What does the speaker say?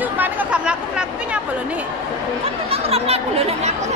Pane kok gak mlaku-mlaku ki nyapa lho, Nik? Kan ora mlaku lho, nek mlaku.